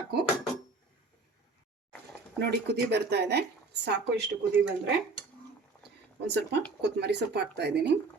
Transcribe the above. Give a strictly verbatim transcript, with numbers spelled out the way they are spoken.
ಸಾಕು ನೋಡಿ, ಕುದಿ ಬರ್ತಾ ಇದೆ. ಸಾಕು ಇಷ್ಟು ಕುದಿ ಬಂದರೆ. ಒಂದು ಸ್ವಲ್ಪ ಕೊತ್ತಂಬರಿ ಸೊಪ್ಪು ಹಾಕ್ತಾ ಇದ್ದೀನಿ.